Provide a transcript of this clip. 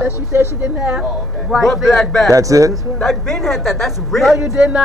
That she said she didn't have. Oh, okay. Right What black bag? That's it. I been had that. That's ripped. No, you did not.